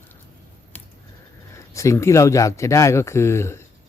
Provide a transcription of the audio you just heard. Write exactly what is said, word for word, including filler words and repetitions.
สิ่งที่เราอยากจะได้ก็คือ